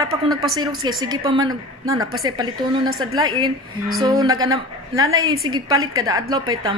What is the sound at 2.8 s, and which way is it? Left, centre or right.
Speech, right.